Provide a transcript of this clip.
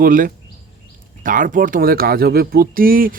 করলে। তারপর তোমাদের কাজ হবে প্রতি